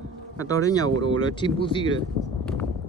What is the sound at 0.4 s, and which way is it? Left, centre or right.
Speech, centre.